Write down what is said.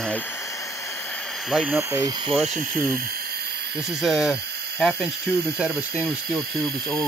Lighten up a fluorescent tube. This is a half-inch tube inside of a stainless steel tube. It's